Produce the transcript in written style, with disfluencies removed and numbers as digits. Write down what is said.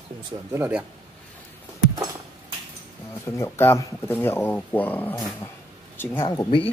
Khung sườn rất là đẹp. Thương hiệu Cam, một cái thương hiệu của chính hãng của Mỹ.